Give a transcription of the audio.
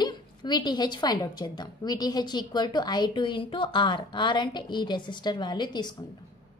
VTH find out చేద్దాం. VTH equal to I2 into R. R అంటే ఈ resistor value తీసుకుంటాం.